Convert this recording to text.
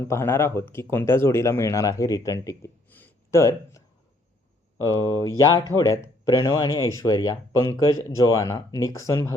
पाहणार आहोत की कोणत्या जोडीला मिळणार आहे रिटर्न तिकीट. तर या आठवड्यात प्रणव आणि ऐश्वर्या, पंकज जोआना, निक्सन.